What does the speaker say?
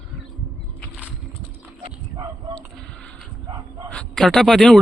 கரெக்டாக பார்த்தீங்கன்னா.